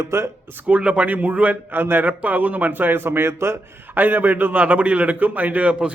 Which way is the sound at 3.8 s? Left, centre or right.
Right.